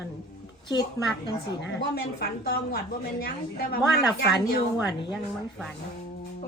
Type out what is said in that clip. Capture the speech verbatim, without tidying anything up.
คิดมักจังซี่นะ บ่แม่นฝันต่องวดบ่แม่นหยังแต่ว่า ว่าน่ะฝันอยู่งวดนี้ยังมันฝัน